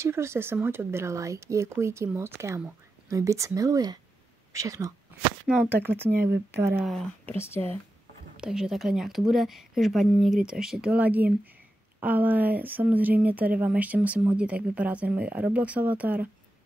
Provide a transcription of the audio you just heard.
Prostě jsem hoď odběr, like, děkuji ti moc, kámo. Noybit miluje. Všechno. No, takhle to nějak vypadá, prostě, takže takhle nějak to bude. Každopádně někdy to ještě doladím, ale samozřejmě tady vám ještě musím hodit, jak vypadá ten můj Roblox avatar.